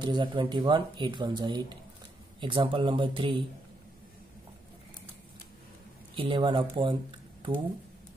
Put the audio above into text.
3 are 21, 8 1 are 8. Example number 3, 11 upon 2.